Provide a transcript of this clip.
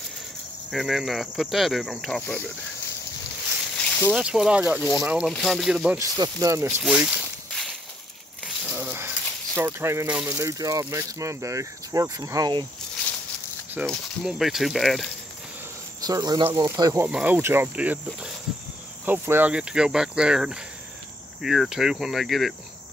And then put that in on top of it. So that's what I got going on. I'm trying to get a bunch of stuff done this week. Start training on the new job next Monday. It's work from home, so it won't be too bad. Certainly not going to pay what my old job did, but hopefully I'll get to go back there in a year or two when they get it.